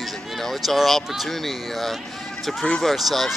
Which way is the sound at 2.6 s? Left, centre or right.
Centre.